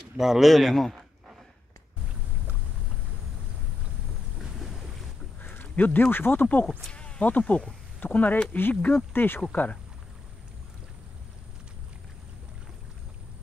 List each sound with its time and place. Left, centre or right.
0.2 s speech: centre
0.5 s a man's voice: centre
4.4 s boat: centre
5.4 s speech: left
6.4 s speech: left
6.9 s a sound: left
7.2 s speech: left
9.5 s speech: left